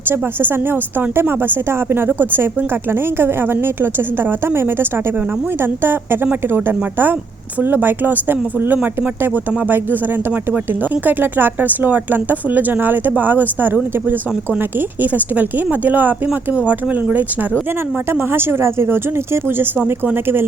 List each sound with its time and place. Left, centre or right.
0.1 s a woman's voice: right
11.0 s a woman's voice: right
14.8 s speech: right
18.1 s a woman's voice: right